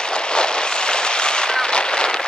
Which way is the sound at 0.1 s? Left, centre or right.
Left.